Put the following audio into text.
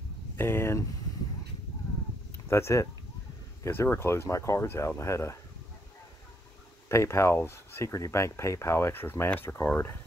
And that's it. Because they were closing my cards out, and I had a PayPal's Security Bank PayPal Extras MasterCard.